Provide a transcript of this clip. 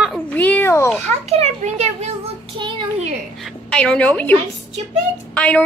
Real. How could I bring a real volcano here? I don't know. Am I stupid? I don't.